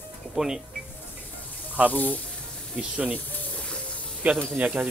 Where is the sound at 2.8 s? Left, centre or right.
Right.